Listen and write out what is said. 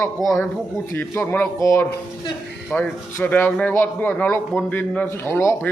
ละกอเห็นพวกกูถีบต้นมะละกอ ไปแสดงในวัดด้วยนรกบนดินนะที่เขาร้องเพลง